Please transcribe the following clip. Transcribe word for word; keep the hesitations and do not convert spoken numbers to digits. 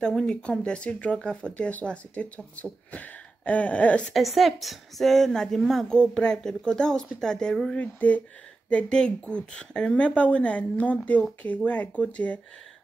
When you come, they see drug her for there. So as e take talk so, uh, except say na the man go bribe them, because that hospital they really dey they dey good. I remember when I not dey okay, where I go there.